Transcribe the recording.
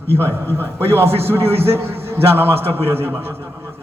কি হয়? ওই যে অফিস ছুটি হয়েছে, যা নামাজটা পড়ে যাই বাসা।